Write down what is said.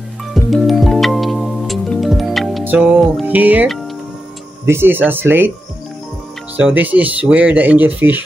So here, this is a slate. So this is where the angelfish